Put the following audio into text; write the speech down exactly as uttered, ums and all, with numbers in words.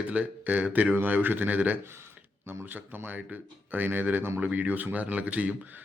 തെരുവുനായ വിഷയത്തിനെതിരെ നമ്മൾ ശക്തമായിട്ട് അതിനെതിരെ നമ്മൾ വീഡിയോസും കാര്യങ്ങളൊക്കെ ചെയ്യും.